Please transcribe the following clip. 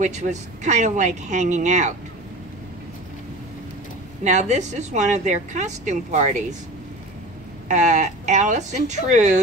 Which was kind of like hanging out. Now this is one of their costume parties. Alice and True.